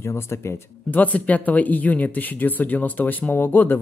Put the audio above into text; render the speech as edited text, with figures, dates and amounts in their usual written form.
95. 25 июня 1998 года.